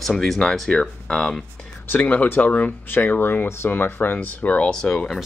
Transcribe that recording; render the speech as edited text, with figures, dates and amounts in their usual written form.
Some of these knives here. I'm sitting in my hotel room, sharing a room with some of my friends who are also Emerson.